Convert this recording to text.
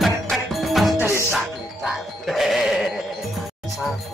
Tek tek.